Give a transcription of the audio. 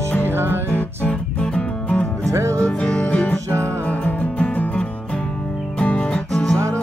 She hides the television. Says I don't.